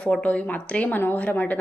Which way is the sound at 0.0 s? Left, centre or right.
Left.